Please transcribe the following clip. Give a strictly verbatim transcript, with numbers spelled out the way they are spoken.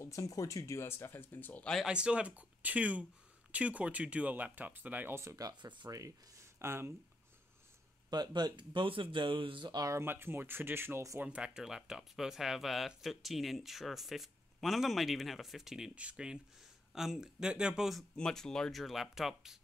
Some Core two Duo stuff has been sold. I, I still have two, two Core two Duo laptops that I also got for free. Um, but, but both of those are much more traditional form factor laptops. Both have a thirteen inch or fifteen. One of them might even have a fifteen inch screen. Um, they're, they're both much larger laptops.